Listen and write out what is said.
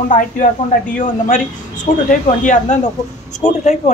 Honda Activa, Honda deo இந்த மாதிரி scooter type வண்டியாக இருந்தால் இந்த ஸ்கூட்டர் டைப்.